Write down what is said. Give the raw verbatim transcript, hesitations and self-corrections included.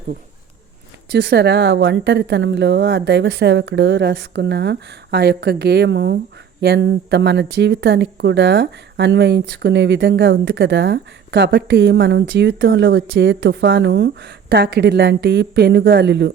చూసారా, ఆ ఒంటరితనంలో ఆ దైవ సేవకుడు రాసుకున్న ఆ యొక్క గేయము ఎంత మన జీవితానికి కూడా అన్వయించుకునే విధంగా ఉంది కదా. కాబట్టి మనం జీవితంలో వచ్చే తుఫాను తాకిడి లాంటి పెనుగాలులు.